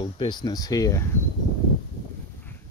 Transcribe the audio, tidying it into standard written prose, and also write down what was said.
Business here.